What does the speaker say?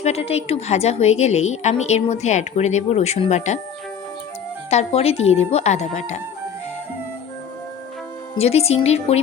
বাটাটা একটু ভাজা হয়ে গেলেই আমি এর মধ্যে অ্যাড করে দেব রসুন বাটা, তারপরে দিয়ে দেব আদা বাটা। যদি চিংড়ির পরিমাণ